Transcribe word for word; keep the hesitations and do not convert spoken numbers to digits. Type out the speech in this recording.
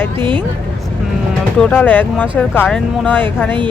Lighting. Total এক মাসের current মনে হয় এখানেই।